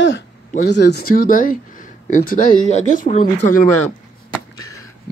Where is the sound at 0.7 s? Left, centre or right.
Left.